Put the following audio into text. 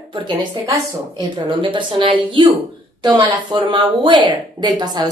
Porque en este caso el pronombre personal you toma la forma were del pasado.